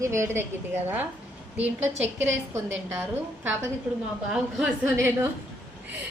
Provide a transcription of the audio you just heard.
వేడి తగ్గిద్ది కదా. దీంట్లో చక్కెర వేసుకొని తింటారు. కాకపోతే ఇప్పుడు మా బాబు కోసం నేను.